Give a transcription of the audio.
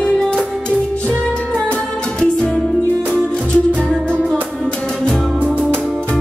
Lòng tình chân thành thì xem như chúng ta không còn là nhau.